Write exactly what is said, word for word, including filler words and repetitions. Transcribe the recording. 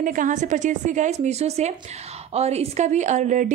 मैंने कहाँ से परचेज़ की गाइस, मीशो से। और इसका भी ऑलरेडी।